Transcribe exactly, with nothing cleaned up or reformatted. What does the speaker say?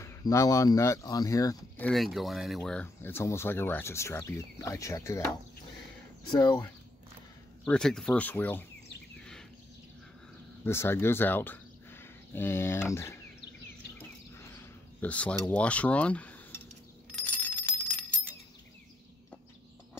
Nylon nut on here. It ain't going anywhere. It's almost like a ratchet strap. You, I checked it out. So we're gonna take the first wheel. This side goes out, and gonna slide a washer on.